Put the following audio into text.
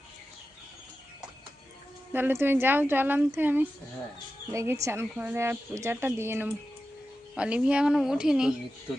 তাহলে তুমি যাও জল আনতে, আমি দেখি চান করে আর পূজাটা দিয়ে নেবো। অলিভিয়া এখনো উঠিনি। নিত্য।